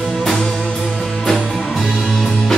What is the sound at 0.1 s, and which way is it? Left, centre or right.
Music, centre.